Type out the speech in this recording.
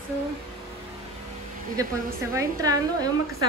E depois você vai entrando, é uma casa.